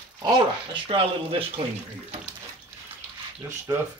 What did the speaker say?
All right, let's try a little of this cleaner here. This stuff